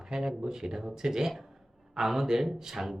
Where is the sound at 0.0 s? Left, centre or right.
Right.